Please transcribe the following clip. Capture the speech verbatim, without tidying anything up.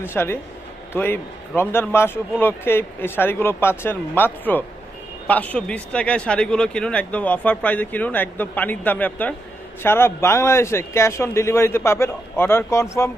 শাড়ি। তো এই রমজান মাস উপলক্ষে এই শাড়িগুলো পাচ্ছেন মাত্র পাঁচশো বিশ টাকায়। শাড়িগুলো কিনুন, একদম অফার প্রাইসে কিনুন, একদম পানির দামে। আপনার সারা বাংলাদেশে ক্যাশ অন ডেলিভারিতে পাবেন। Order confirm.